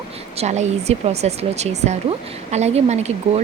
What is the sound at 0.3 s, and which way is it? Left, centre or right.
Speech, right.